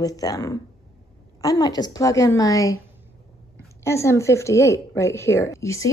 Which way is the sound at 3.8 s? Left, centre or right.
Centre.